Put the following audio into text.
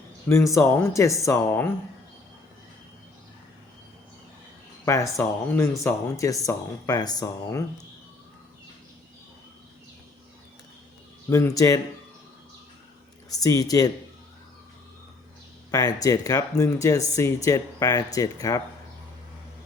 12 72 82 12 72 82 17 47 87ครับ 17 47 87ครับ